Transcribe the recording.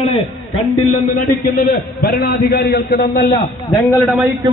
കണ്ടില്ലെന്ന് നടിക്കുന്നത് ഭരണാധികാരികൾക്ക് നന്നല്ല. ഞങ്ങളുടെ മൈക്ക്.